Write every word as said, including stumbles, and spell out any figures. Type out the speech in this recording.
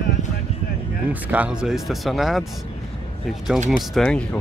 Alguns carros aí estacionados. E aqui tem uns Mustang.